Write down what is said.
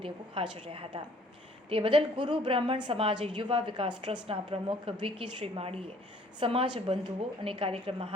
હાજર રહ્યા હતા. તે બદલ ગુરુ બ્રાહ્મણ સમાજ યુવા વિકાસ ટ્રસ્ટના પ્રમુખ વિકી શ્રીમાળીએ સમાજ બંધુઓ અને કાર્યક્રમમાં.